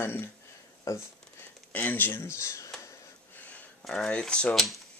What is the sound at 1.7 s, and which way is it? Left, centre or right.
Speech, left.